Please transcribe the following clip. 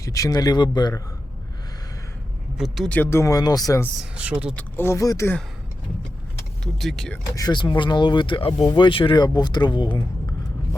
Чи на лівий берег. Бо тут, я думаю, no sense, що тут ловити. Тут тільки щось можна ловити або ввечері, або в тривогу.